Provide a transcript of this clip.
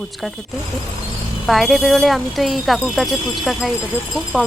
ফুচকা খেতে। বাইরে বেরোলে আমি তো এই কাকুর কাছে ফুচকা খাই, এটা তো খুব কম।